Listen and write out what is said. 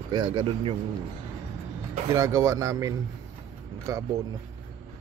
Kaya ganun yung ginagawa namin, kaabono.